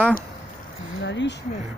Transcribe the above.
Znaliśmy.